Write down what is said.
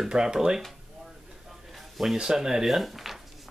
Properly. When you send that in,